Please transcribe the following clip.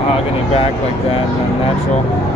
Mahogany back like that, and then natural.